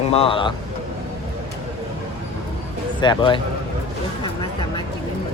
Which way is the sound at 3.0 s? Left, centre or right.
Centre.